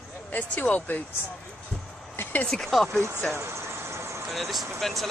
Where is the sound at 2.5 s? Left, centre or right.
Centre.